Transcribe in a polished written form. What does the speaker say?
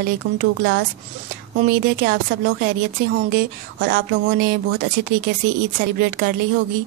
अलैकुम to class. उम्मीद है कि आप सब लोग खैरियत से होंगे और आप लोगों ने बहुत अच्छे तरीके से ईद सेलिब्रेट कर ली होगी।